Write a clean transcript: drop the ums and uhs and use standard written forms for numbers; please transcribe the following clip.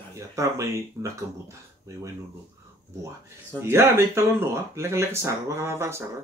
Ia ta mai Nakabuta, mai Wainunu, Bua. Ia na italanoa lekaleka sara, vakacaca sara.